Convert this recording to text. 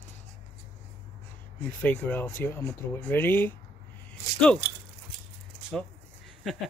Let me fake her out here. I'm gonna throw it. Ready? Go! Oh.